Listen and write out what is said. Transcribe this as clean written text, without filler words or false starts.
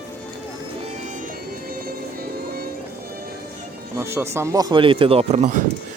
Ну що, сам Бог велів йти до оперного.